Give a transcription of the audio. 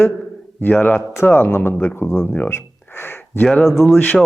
Yarattı anlamında kullanılıyor. Yaratılışa.